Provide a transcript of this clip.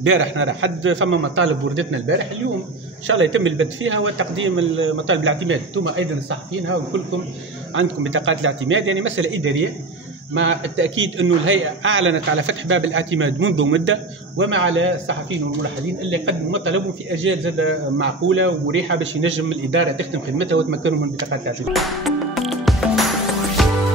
البارح نهار حد فما مطالب وردتنا البارح، اليوم ان شاء الله يتم البت فيها وتقديم المطالب الاعتماد. أنتم أيضا الصحفيين هاو كلكم عندكم بطاقات الاعتماد، يعني مسألة إدارية، مع التأكيد أنه الهيئة أعلنت على فتح باب الاعتماد منذ مدة، وما على الصحفيين والملاحظين إلا يقدموا مطالبهم في أجال زاد معقولة ومريحة باش ينجم الإدارة تخدم خدمتها وتمكنهم من بطاقات الاعتماد.